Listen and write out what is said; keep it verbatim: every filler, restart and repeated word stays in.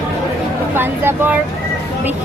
পাঞ্জাৱৰ।